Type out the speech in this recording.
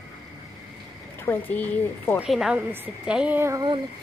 24. Okay, now I'm gonna sit down.